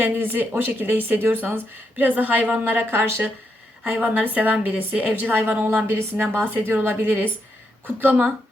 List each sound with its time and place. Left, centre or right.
0.0 s a woman's voice: right